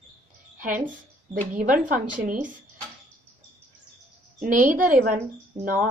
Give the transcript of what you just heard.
Hence, the given function is neither even nor